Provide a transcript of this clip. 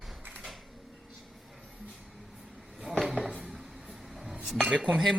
매콤.